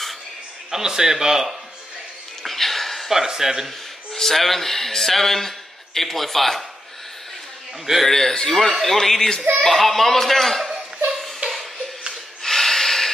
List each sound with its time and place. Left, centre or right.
0.7 s a man's voice: centre
2.4 s a sound: centre
3.1 s a man's voice: centre
4.1 s speech: centre
8.0 s a man's voice: centre
11.4 s a sound: right
12.4 s snort: centre